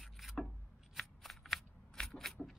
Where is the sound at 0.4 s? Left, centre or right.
Centre.